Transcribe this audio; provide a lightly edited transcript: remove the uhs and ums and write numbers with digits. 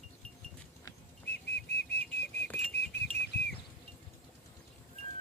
(no speech)